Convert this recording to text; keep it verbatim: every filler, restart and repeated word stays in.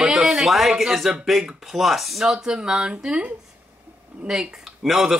But the flag like lots of- is a big plus. Lots of mountains? Like, No, the